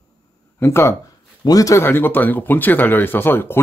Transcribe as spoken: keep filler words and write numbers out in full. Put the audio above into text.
그러니까 모니터에 달린 것도 아니고 본체에 달려 있어서.